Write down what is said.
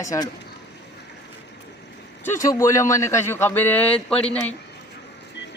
હેડો. શું શું બોલ્યો મને કશું ખબર જ પડી નહીં.